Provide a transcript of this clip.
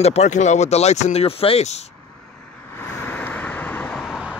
The parking lot with the lights in your face.